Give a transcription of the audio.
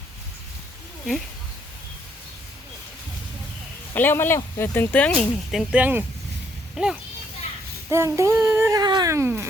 มาเร็วมาเร็วเดี๋ยวตึงเตืองนี่ตึงเตือง มาเร็ว เตืองเตือง